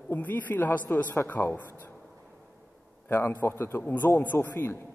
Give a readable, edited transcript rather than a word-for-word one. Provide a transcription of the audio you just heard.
Um wie viel hast du es verkauft? Er antwortete: Um so und so viel.